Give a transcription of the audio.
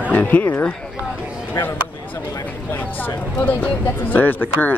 And here, there's the current